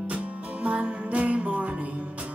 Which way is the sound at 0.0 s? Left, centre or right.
Right.